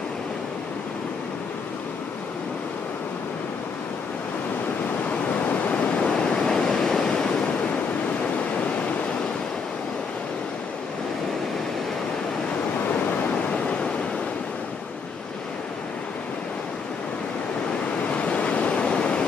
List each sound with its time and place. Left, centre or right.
5.5 s waves: left
13.5 s a sound: left
18.1 s waves: left